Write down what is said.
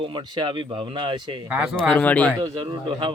મળશે આવી ભાવના હશે. ખરું માડી. તો જરૂર ડોહા.